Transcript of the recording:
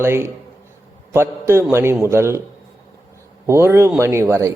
10 மணி முதல் 1 மணி வரை.